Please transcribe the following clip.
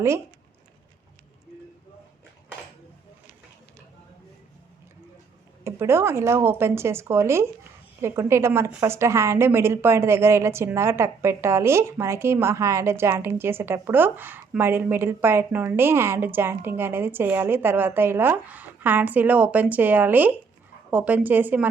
ఇప్పుడు ఇలా ఓపెన్ చేసుకోవాలి. లేకుంటే ఇలా మనకి first hand middle point దగ్గర ఇలా చిన్నగా టక్ పెట్టాలి. మనకి మా హ్యాండ్ జాయింటింగ్ చేసేటప్పుడు మిడిల్ పాయింట్ నుండి హ్యాండ్ జాయింటింగ్ అనేది చేయాలి. తర్వాత ఇలా హ్యాండ్స్ ఇలా ఓపెన్ చేయాలి. ఓపెన్ చేసి.